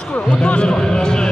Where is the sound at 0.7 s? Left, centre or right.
Centre.